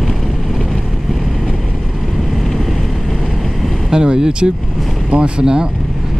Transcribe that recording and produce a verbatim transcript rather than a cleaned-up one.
Anyway, YouTube, bye for now.